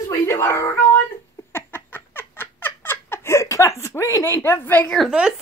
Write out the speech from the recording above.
We knew where we were going. Because we need to figure this